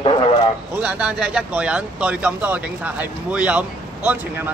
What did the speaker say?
好簡單啫，一個人對咁多個警察係唔會有安全嘅問。